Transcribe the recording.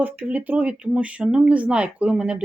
В півлітрові, тому що, ну, не знаю, коли у мене буде.